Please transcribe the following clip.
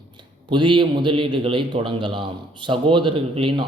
புதிய முதலீடுகளை தொடங்கலாம். சகோதரர்களின்.